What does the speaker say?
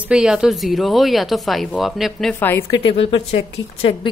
पे या तो 0 हो या तो 5 हो। आपने अपने 5 के टेबल पर चेक भी।